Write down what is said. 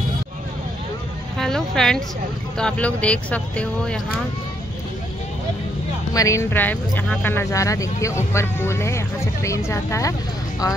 Hello friends, तो आप लोग देख सकते हो यहाँ मरीन ड्राइव, यहाँ का नज़ारा देखिए। ऊपर पुल है, यहाँ से ट्रेन जाता है और।